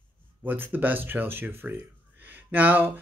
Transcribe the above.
What's the best trail shoe for you? Now,